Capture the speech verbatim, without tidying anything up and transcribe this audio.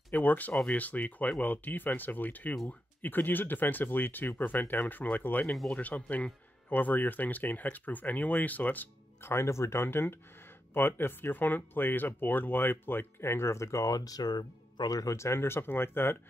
It works obviously quite well defensively too. You could use it defensively to prevent damage from like a lightning bolt or something. However, your things gain hexproof anyway, so that's kind of redundant. But if your opponent plays a board wipe like Anger of the Gods or Brotherhood's End or something like that,